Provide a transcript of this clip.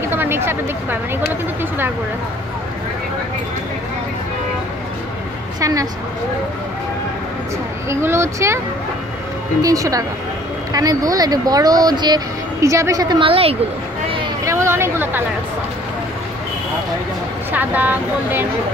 কিন্তু আমার নেক্সট আপনি দেখতে পারবেন। এগুলো কিন্তু 300 টাকা করে। সামনে আসেন। আচ্ছা, এগুলো হচ্ছে 300 টাকা। কানে দুল, এটা বড় যে হিজাবের সাথে মালা, এগুলো। এটার মধ্যে অনেকগুলো কালার আছে, সাদা, গোল্ডেন।